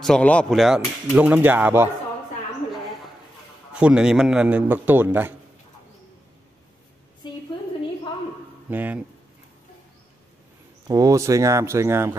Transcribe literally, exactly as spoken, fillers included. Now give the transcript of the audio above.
สองรอบพู้นแหล้ว ลงน้ำยาบ่ สองสามหมดแล้ว ฝุ่นอันนี้มันอันนี้บักต้นได้ สีพื้นตัวนี้พร้อม แม่นโอ้สวยงามสวยงาม